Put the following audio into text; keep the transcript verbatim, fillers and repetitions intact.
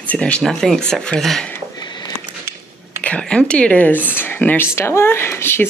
See, there's nothing except for the, look how empty it is. And there's Stella. She's